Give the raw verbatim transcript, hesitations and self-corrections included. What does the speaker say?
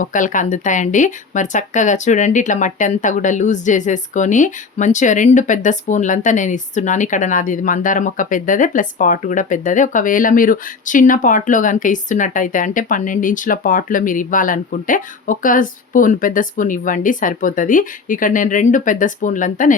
మొక్కలకు అందుతాయండి. మరి చక్కగా చూడండి, ఇట్లా మట్టి అంతా కూడా లూజ్ చేసేసుకొని మంచిగా రెండు పెద్ద స్పూన్లంతా నేను ఇస్తున్నాను. ఇక్కడ నాది ఇది మందార మొక్క పెద్దదే, ప్లస్ పాట్ కూడా పెద్దదే. ఒకవేళ మీరు చిన్న పాట్లో కనుక ఇస్తున్నట్టయితే, అంటే పన్నెండు ఇంచుల పాట్లో మీరు ఇవ్వాలనుకుంటే ఒక స్పూన్ పెద్ద స్పూన్ ఇవ్వండి, సరిపోతుంది. ఇక్కడ నేను రెండు పెద్ద స్పూన్లంతా నేను.